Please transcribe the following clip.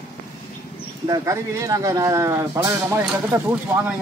இந்த கருவிலேயே நாங்கள் பல விதமாக எங்ககிட்ட டூல்ஸ் வாங்கினீங்க.